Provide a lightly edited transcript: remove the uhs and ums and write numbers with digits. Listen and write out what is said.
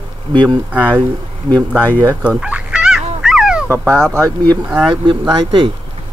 បៀមអាវបៀមដៃហ៎កូនប៉ាប៉ាអត់ឲ្យបៀមអាវបៀមដៃទេ។